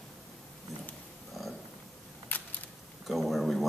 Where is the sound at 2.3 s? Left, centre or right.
Left.